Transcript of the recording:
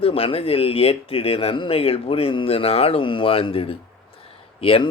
மனதில் ஏற்றிடு, நன்மைகள் புரிந்து நாளும் வாழ்ந்திடு.